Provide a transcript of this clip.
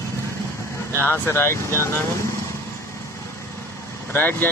यहाँ से राइट जाना है, राइट जाएंगे।